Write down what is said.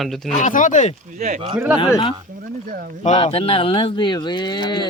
আসামাতে। বাতের নাগাল নাচ দিবে।